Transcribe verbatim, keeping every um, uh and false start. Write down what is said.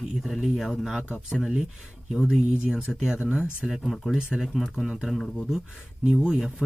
ಇದರಲ್ಲಿ ಯಾವ್ದು ನಾಲ್ಕು ಆಪ್ಷನಲ್ಲಿ ಯಾವುದು ಈಜಿ ಅನ್ಸುತ್ತೆ ಅದನ್ನು ಸೆಲೆಕ್ಟ್ ಮಾಡ್ಕೊಳ್ಳಿ. ಸೆಲೆಕ್ಟ್ ಮಾಡ್ಕೊಂಡ ನಂತರ ನೋಡ್ಬೋದು ನೀವು ಎಫ್.